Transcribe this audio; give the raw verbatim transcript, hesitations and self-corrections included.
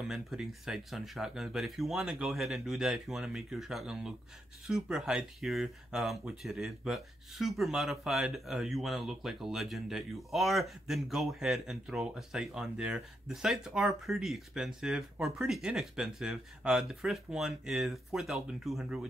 Recommend putting sights on shotguns, but if you want to go ahead and do that, if you want to make your shotgun look super high tier, um, which it is, but super modified, uh, you want to look like a legend that you are, then go ahead and throw a sight on there. The sights are pretty expensive, or pretty inexpensive. Uh, the first one is four thousand two hundred, which